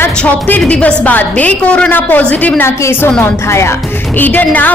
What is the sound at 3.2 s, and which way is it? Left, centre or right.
Speech, left.